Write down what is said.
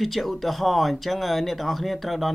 គឺជាឧទាហរណ៍អញ្ចឹងអ្នកទាំងអស់គ្នាត្រូវ។